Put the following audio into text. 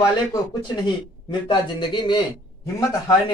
वाले को कुछ नहीं मिलता जिंदगी में, हिम्मत हारने।